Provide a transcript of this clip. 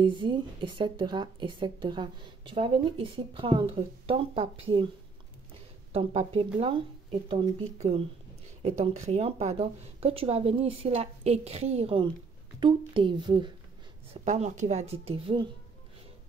Etc., etc. Tu vas venir ici prendre ton papier blanc et ton bic et ton crayon, pardon, que tu vas venir ici là écrire tous tes vœux. C'est pas moi qui va dire tes vœux.